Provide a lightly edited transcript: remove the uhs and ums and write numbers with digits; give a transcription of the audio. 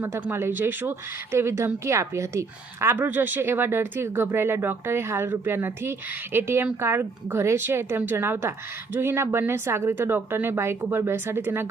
મથકમાં લઈ જઈશું તેવી ધમકી આપી હતી. આબરૂ જશે એવા ડરથી ગભરાયેલા ડોક્ટરે હાલ રૂપિયા નથી, એટીએમ કાર્ડ ઘરે છે તેમ જણાવતા જુહીના બંને સાગરીતો ડોક્ટરને બાઇક ઉપર બેસાડી તેના